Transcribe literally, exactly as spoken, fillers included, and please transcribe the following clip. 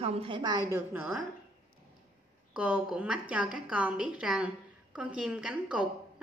Không thể bay được nữa. Cô cũng mách cho các con biết rằng con chim cánh cụt.